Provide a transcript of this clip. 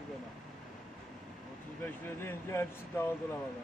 Bana. 35 lira deyince hepsi dağıldılar valla.